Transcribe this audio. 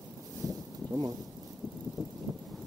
Come on.